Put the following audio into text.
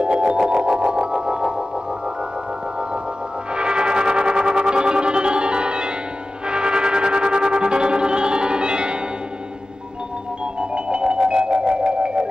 (no speech)